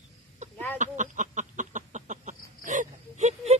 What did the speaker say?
Gago.